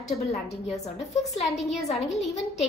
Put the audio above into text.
Landing gears ഉണ്ട്. Fixed landing gears ആണെങ്കിൽ even.